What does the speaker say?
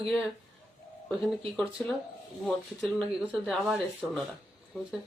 গিয়ে ওইখানে কি করছিল, মদ খেছিল না কি করছিল, দিয়ে আবার এসছে ওনারা, বলছে।